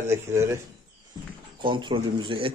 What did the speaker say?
Yerdekileri kontrolümüzü.